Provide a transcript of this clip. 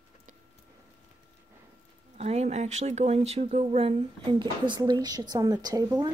I am actually going to go run and get his leash. It's on the table.